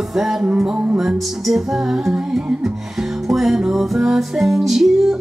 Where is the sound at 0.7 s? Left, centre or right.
Right.